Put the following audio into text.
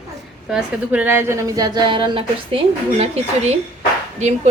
তো আজকে দুপুরের আয়োজন আমি যা যা রান্না করছি, ভুনা খিচুড়ি, ডিম।